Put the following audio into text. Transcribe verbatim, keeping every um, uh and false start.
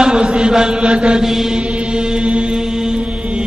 مذهب النكد.